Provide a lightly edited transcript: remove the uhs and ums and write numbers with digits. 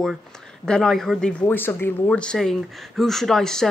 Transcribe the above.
Then I heard the voice of the Lord saying, Who should I send?